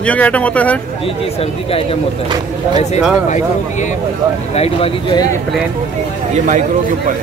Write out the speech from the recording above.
सर्दियों का आइटम होता है? जी जी, सर्दी का आइटम होता है। वैसे इसमें माइक्रो भी है, लाइट वाली जो है ये प्लेन, ये माइक्रो के ऊपर है।